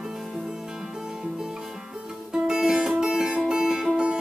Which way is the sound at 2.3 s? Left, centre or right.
Centre.